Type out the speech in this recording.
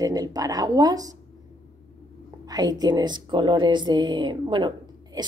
En el paraguas. Ahí tienes colores de, bueno,